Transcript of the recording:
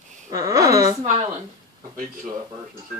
Why are you smiling? I think so that first or.